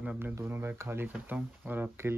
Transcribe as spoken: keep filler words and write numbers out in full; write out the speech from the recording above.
मैं अपने दोनों बैग खाली करता हूँ और आपके।